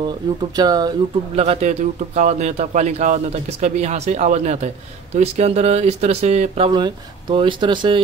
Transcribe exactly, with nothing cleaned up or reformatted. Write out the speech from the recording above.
YouTube YouTube लगाते हैं तो यूट्यूब का आवाज़ नहीं आता, कॉलिंग का आवाज़ नहीं आता, किसका भी यहाँ से आवाज़ नहीं आता है। तो इसके अंदर इस तरह से प्रॉब्लम है। तो इस तरह से।